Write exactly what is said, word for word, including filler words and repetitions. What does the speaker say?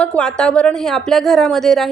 वातावरण हे आपल्या घरामध्ये राहील.